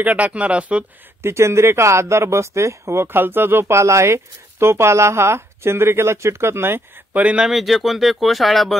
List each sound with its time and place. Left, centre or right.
0.0 s speech: right
1.2 s speech: right
3.2 s speech: right
7.3 s speech: centre